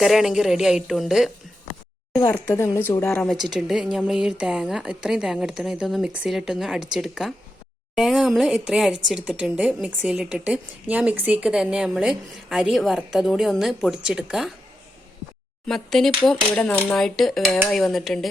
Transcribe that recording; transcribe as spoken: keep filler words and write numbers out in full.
ആണെങ്കിൽ റെഡി ആയിട്ടുണ്ട്. വറുത്തത് നമ്മൾ ചൂടാറാൻ വെച്ചിട്ടുണ്ട്. ഇനി നമ്മൾ ഈ തേങ്ങ, ഇത്രയും തേങ്ങ എടുത്തിട്ട് ഇതൊന്ന് മിക്സിയിലിട്ടൊന്ന് അടിച്ചെടുക്കാം. തേങ്ങ നമ്മൾ ഇത്രയും അരിച്ചെടുത്തിട്ടുണ്ട് മിക്സിയിലിട്ടിട്ട്. ഞാൻ മിക്സിക്ക് തന്നെ നമ്മൾ അരി വറുത്തതുകൂടി ഒന്ന് പൊടിച്ചെടുക്കുക. മത്തനിപ്പോൾ ഇവിടെ നന്നായിട്ട് വേവായി വന്നിട്ടുണ്ട്.